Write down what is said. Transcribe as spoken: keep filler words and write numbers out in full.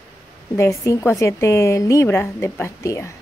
De cinco a siete libras de pastillas.